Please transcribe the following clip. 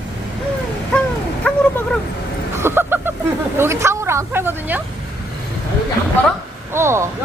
탕후루 먹으러. 여기 탕후루 안 팔거든요? 아, 여기 안 팔아? 어.